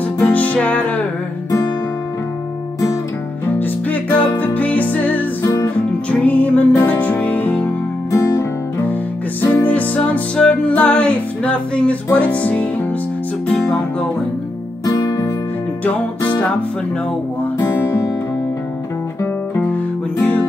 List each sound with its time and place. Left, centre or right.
0.2 s music: centre
3.5 s music: left
8.1 s music: left
9.4 s music: left
15.0 s music: left
17.6 s music: left